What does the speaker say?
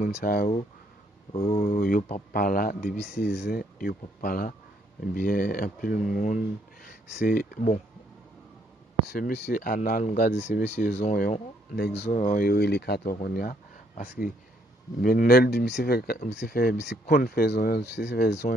Moun sa yo, yo pap pa la, depi se zen, yo pap pa la. Ebyen, anpil moun, se, bon, se mesye Anal, nou ka di se mesye zonyon, nèg zonyon yo rele Kato kounya, paske men lè l di misye konn fè zonyon, misye fè zonyon.